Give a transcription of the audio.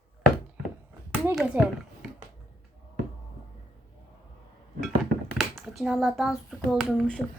Şimdi geçelim. İçine Allah'tan su doldurmuşum.